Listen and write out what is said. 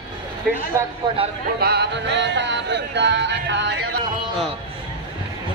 విశ్వస్పునర్భువామనోసా వృద్ధాయవః.